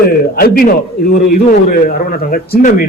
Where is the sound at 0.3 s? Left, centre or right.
Left.